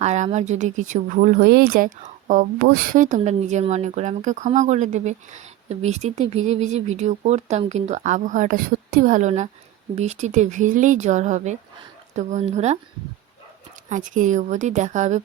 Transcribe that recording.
আর আমার যদি কিছু ভুল হয়েই যায়, অবশ্যই তোমরা নিজের মনে করে আমাকে ক্ষমা করে দেবে। বৃষ্টিতে ভিজে ভিজে ভিডিও করতাম, কিন্তু আবহাওয়াটা সত্যি ভালো না, বৃষ্টিতে ভিজলেই জ্বর হবে। তো বন্ধুরা, আজকে এই অবধি, দেখা হবে।